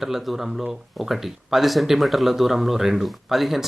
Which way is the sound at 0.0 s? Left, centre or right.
Centre.